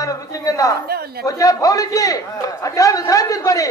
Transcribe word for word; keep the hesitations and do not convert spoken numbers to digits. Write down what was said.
రుచి కింద వచ్చే పౌలిచి అంటే విశ్రాంతి తీసుకొని.